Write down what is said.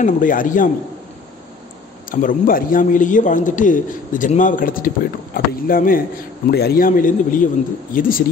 நம்முடைய அறியாமை. நம்ம ரொம்ப அறியாமையிலேயே வாழ்ந்துட்டு இந்த ஜென்மாவை கடத்திட்டு போய்ட்றோம். அப்படி இல்லாமல் நம்முடைய அறியாமையிலேருந்து வெளியே வந்து எது சரி.